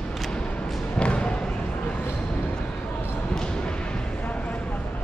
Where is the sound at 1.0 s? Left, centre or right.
Left.